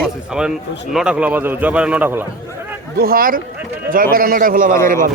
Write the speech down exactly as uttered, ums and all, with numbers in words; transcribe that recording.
আমার নটা খোলা বাজার, জয়পাড়া নটা খোলা। দোহার জয়পাড়া নটা খোলা বাজারে পাবে।